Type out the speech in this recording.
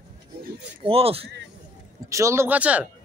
Of. Necha oldi bu qachar?